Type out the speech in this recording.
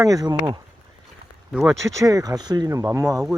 에서 뭐 누가 채취해 갔을 리는 만무하고.